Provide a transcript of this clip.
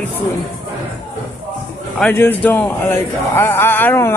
Food. I just don't like. I don't.